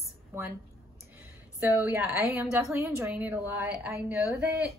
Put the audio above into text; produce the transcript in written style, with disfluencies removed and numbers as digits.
One. So yeah, I am definitely enjoying it a lot. I know that